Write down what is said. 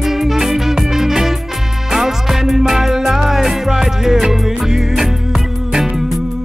I'll spend my life right here with you.